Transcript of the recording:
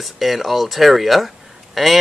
And Altaria.